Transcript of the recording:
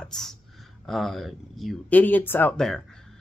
You idiots out there.